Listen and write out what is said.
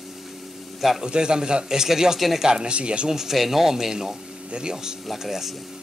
Claro, ustedes están pensando, es que Dios tiene carne, sí, es un fenómeno de Dios, la creación.